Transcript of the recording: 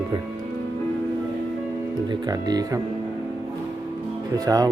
เพื่อน บรรยากาศดีครับ เช้า